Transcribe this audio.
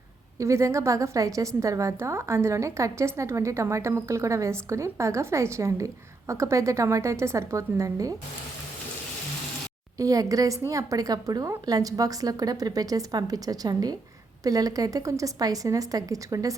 ఈ విధంగా బాగా ఫ్రై చేసిన తర్వాత అందులోనే కట్ చేసినటువంటి టమాటా ముక్కలు కూడా వేసుకుని బాగా ఫ్రై చేయండి. ఒక పెద్ద టమాటా అయితే సరిపోతుందండి. ఈ ఎగ్ రైస్ని అప్పటికప్పుడు లంచ్ బాక్స్లో కూడా ప్రిపేర్ చేసి పంపించవచ్చండి. పిల్లలకైతే కొంచెం స్పైసీనెస్ తగ్గించుకుంటే.